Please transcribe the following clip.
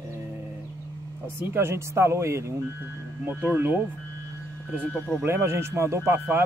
Assim que a gente instalou ele, um motor novo, apresentou problema, a gente mandou para a fábrica.